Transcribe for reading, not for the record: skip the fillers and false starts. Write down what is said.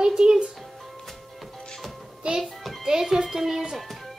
This is the music.